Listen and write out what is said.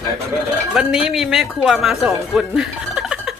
วันนี้มีแม่ครัวมาสองคน